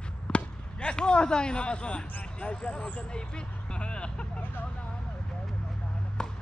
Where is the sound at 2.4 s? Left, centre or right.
Left.